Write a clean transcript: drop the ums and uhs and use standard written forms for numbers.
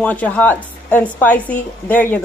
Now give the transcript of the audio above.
Want your hot and spicy? There you go.